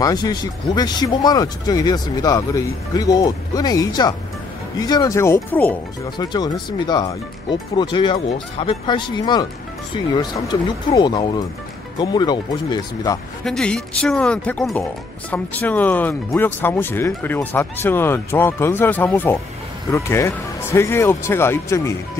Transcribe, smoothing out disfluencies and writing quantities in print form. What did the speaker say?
만실시 915만원 측정이 되었습니다. 그리고 은행 이자는 제가 5% 제가 설정을 했습니다. 5% 제외하고 482만원, 수익률 3.6% 나오는 건물이라고 보시면 되겠습니다. 현재 2층은 태권도, 3층은 무역사무실, 그리고 4층은 종합건설사무소, 이렇게 3개의 업체가 입점이